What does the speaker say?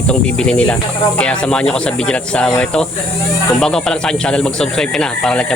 Itong bibili nila. Kaya samahan niyo ko sa video natin sa araw ito. Kung bago pa lang sa aking channel, mag-subscribe ka na para like.